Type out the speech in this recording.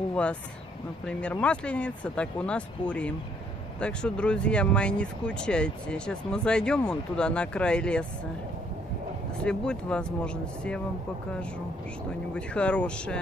У вас, например, Масленица, так у нас Пурим. Так что, друзья мои, не скучайте. Сейчас мы зайдем вон туда, на край леса. Если будет возможность, я вам покажу что-нибудь хорошее.